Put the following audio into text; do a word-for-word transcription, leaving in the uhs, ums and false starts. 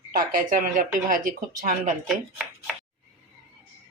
टाकायचा, म्हणजे आपली भाजी खूप छान बनते.